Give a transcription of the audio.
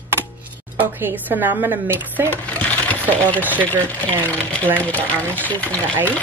Okay, so now I'm gonna mix it so all the sugar can blend with the orange juice and the ice.